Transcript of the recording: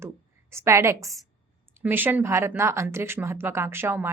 SpaDeX mission ભારતના અંતરિક્ષ મહત્વાકાંક્ષાઓ.